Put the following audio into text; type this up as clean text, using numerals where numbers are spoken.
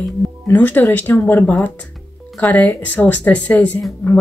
Nu-și dorește un bărbat care să o streseze, un